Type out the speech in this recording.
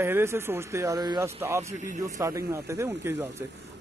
पहले से सोचते आ रहे हो या स्टार सिटी जो स्टार्टिंग में आते थे उनके हिसाब से।